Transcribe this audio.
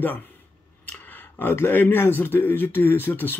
قالت لها إيه منيح صرت جبتي سيرة.